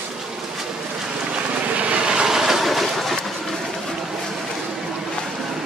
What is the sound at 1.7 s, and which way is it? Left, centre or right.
Vehicle, right.